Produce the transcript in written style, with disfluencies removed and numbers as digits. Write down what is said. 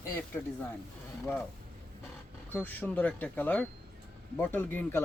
এই একটা design, wow, খুব সুন্দর একটা colour, bottle green colour.